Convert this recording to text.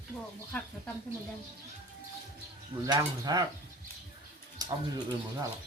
บ่คักจะตำใส่หมดแดง หมูแดงครับ เอาไปอื่นหมดแล้วหรอ